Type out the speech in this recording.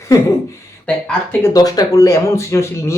তাই 8 থেকে 10টা করলে এমন সৃজনশীল নিয়ে।